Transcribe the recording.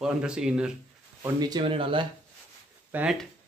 और अंदर से इनर, और नीचे मैंने डाला है पैंट।